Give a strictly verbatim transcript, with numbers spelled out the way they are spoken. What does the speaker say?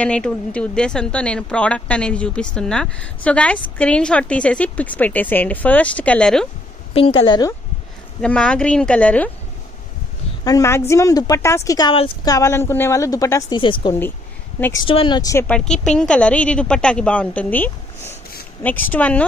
అనేటువంటి ఉద్దేశంతో నేను ప్రోడక్ట్ అనేది చూపిస్తున్నా. So guys, screen shot తీసేసి పిక్స్ పెట్టేసేయండి. First colour pink colour, మా green colour. And maximum దుపట్టాస్కి కావాల్సి కావాలనుకునే వాళ్ళు దుపట్టాస్ తీసేసుకోండి. నెక్స్ట్ వన్ వచ్చేప్పటికి పింక్ కలర్, ఇది దుపట్టాకి బాగుంటుంది. Next one.